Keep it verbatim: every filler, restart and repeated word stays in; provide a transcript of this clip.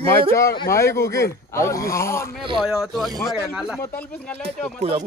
Macho maiku ki. Meboyotu ak keng'alal. Matalbis ng'alecho.